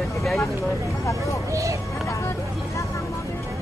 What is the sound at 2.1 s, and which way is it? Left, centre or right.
Vehicle, left.